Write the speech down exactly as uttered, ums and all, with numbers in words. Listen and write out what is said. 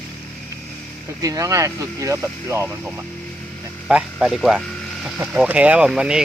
คือกินแล้วง่ายคือกินแล้วแบบหล่อเหมือนผมอะ ไป ไปดีกว่า โอเคครับผมวันนี้